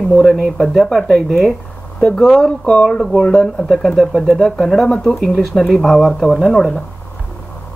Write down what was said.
ಮೂರನೇ ಪದ್ಯಪಾಠ ಇದೆ. The girl called golden ಅಂತಕ್ಕಂಥ ಪದ್ಯದ ಕನ್ನಡ ಮತ್ತು ಇಂಗ್ಲಿಷ್ನಲ್ಲಿ ಭಾವಾರ್ಥವನ್ನು ನೋಡೋಣ.